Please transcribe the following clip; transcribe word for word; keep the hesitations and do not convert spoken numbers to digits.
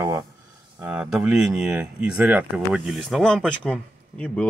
Давление и зарядка выводились на лампочку, и было.